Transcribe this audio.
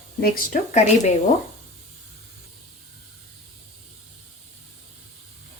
Next ಕರಿಬೇವು.